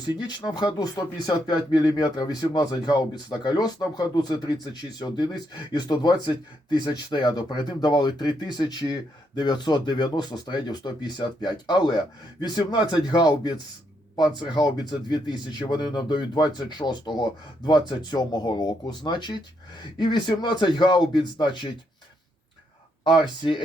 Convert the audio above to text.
Гусеничном ходу 155 мм, 18 гаубиц на колесном ходу, це 36 одиниць і 120 тисяч снарядів. Перед тим давали 3990 снарядів 155. Але 18 гаубиць, панцергаубиці 2000, вони нам дають 26-27 року, значить. І 18 гаубиць, значить, RCA.